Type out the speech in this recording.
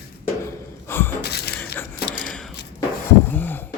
โอ้โห